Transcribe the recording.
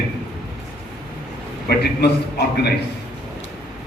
But it must organize.